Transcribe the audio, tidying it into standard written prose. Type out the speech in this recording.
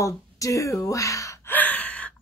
Do.